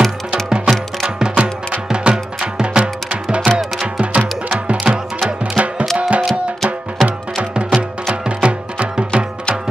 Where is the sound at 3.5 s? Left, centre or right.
Right.